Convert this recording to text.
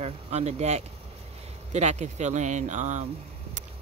On the deck that I can fill in.